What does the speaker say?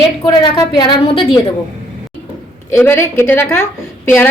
Great করে রাখা পেয়ারার মধ্যে দিয়ে দেবো। এবারে কেটে রাখা পেয়ারা।